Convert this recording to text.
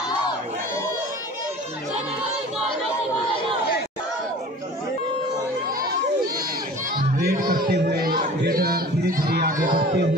Red करते हुए raider धीरे धीरे आगे बढ़ते हुए।